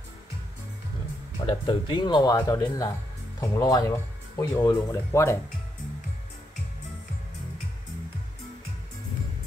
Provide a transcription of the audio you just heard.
Nó đẹp từ tiếng loa cho đến là thùng loa nha bác. Ôi ôi luôn, nó đẹp quá đẹp.